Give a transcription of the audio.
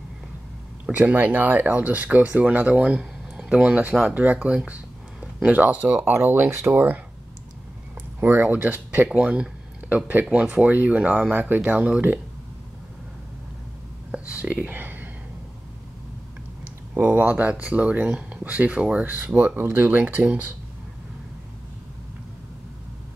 Which it might not. I'll just go through another one, the one that's not direct links. And there's also Auto Link Store, where I'll just pick one. It'll pick one for you and automatically download it. Let's see. Well, while that's loading, we'll see if it works. We'll do LinkTunes.